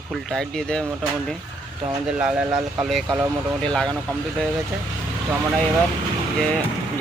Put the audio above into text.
ফুল tight দিয়ে দেবে মোটামুটি। তো আমাদের লাল লাল, কালো কালো মোটামুটি লাগানো কমপ্লিট হয়ে গেছে। তো আমরা এবার যে।